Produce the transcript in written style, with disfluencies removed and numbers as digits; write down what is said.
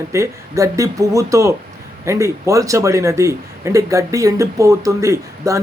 అంటే గడ్డి పువ్వుతో అండి పోల్చబడినది. అంటే గడ్డి ఎండిపోతుంది, దాని.